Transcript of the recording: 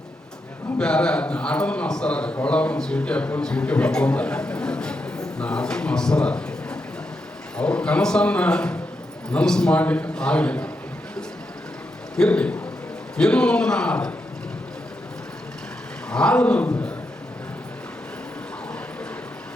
ಬೇರೆ ಅದನ್ನ ಆಟದ ಮಾಸ್ತರ್ ಆದ. ಕೊಳ್ಳ ಒಂದು ಸೂಟಿ ಹಾಕೊಂಡು ಸೂಟಿ ಹೊಡ್ಕೊಂತ ನಾ ಆಟದ ಮಾಸ್ತರ್ ಆದೆ. ಅವ್ರ ಕನಸನ್ನು ನನಸು ಮಾಡ್ಲಿಕ್ಕೆ ಆಗಲಿಲ್ಲ. ಇರಲಿ, ಏನೋ ಒಂದು ನಾ ಆದೆ. ಆದ ನಂತರ.